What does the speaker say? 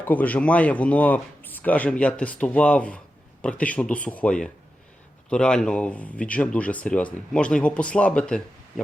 Вижимає воно, скажімо, я тестував практично до сухої. Тобто реально віджим дуже серйозний. Можна його послабити. Я